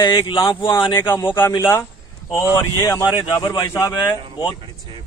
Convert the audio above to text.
एक लांपवा आने का मौका मिला और ये हमारे जाबर भाई साहब है, बहुत।